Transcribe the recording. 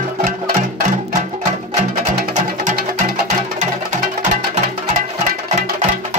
(no speech)